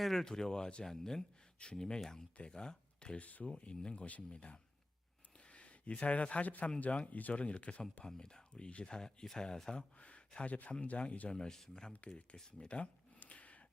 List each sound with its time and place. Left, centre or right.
0.0 s speech: centre; by 3.2 s left
3.2 s speech: left
7.2 s speech: left
8.0 s speech: centre
11.3 s speech: centre
11.9 s speech: left
13.1 s a sound: left